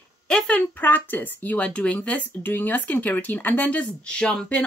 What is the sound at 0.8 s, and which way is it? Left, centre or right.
Speech, left.